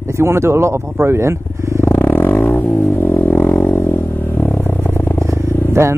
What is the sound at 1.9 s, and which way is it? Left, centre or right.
Music, left.